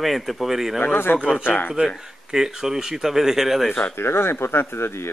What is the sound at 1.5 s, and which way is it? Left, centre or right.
Speech, left.